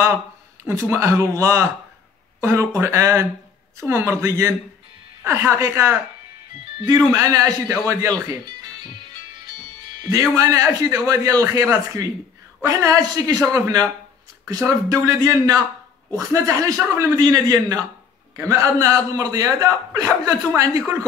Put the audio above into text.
وأنتم أهل الله وأهل القرآن، ثم مرضيا. الحقيقة ديروا معنا شي دعوه ديال الخير، دعيو معنا شي دعوه ديال الخير راه تكفيني. وحنا هادشي كيشرفنا، كيشرف الدولة ديالنا، وخصنا حتى حنا نشرف المدينة ديالنا كما أدنا هذا المرضي هذا. والحمد لله نتوما عندي كلكم.